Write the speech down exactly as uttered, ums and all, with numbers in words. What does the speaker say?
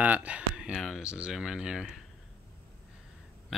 That, you know, just zoom in here.